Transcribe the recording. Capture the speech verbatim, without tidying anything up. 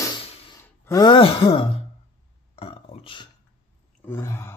Ouch.